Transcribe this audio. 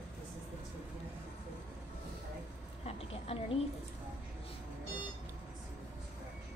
This is the tibia and the fibula, okay? Have to get underneath. It's fractured here. You can see it's fractured.